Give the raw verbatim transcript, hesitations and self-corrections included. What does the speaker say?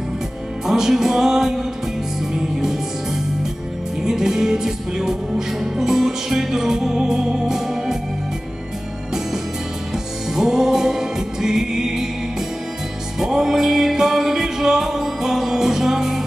Оживают и смеются, и медведь из плюша лучший друг. Вот и ты вспомни, как бежал по лужам.